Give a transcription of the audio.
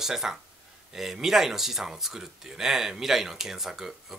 吉谷さん、未来の資産を作るっていうね、未来の検索。